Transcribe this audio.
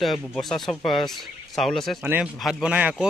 বস্তা চব চাউল আছে, মানে ভাত বনাই আকৌ।